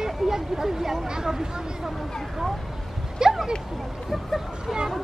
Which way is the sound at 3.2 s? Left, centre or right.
Centre.